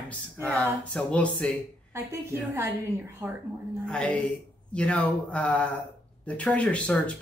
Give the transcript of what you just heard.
Yeah. So we'll see. I think you had it in your heart more than I did. The Treasure Search.